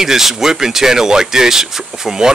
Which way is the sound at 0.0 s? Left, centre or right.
Centre.